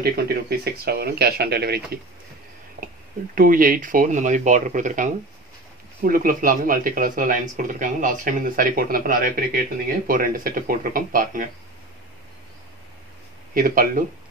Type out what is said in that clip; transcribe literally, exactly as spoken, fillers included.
Twenty twenty rupees extra வரும் cash on டெலிவரிக்கு. Two eight four இந்த மாதிரி பார்டர் கொடுத்துருக்காங்க. உள்ளுக்குள்ள ஃபுல்லாமே மல்டி கலர்ஸில் லைன்ஸ் கொடுத்துருக்காங்க. லாஸ்ட் டைம் இந்த சாரி போட்டிருந்தப்ப நிறைய பேர் கேட்டிருந்தீங்க. இப்போ ரெண்டு செட்டு போட்டிருக்கோம் பாருங்கள். இது பல்லு.